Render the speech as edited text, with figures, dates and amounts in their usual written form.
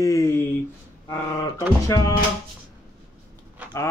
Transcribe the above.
Kausha.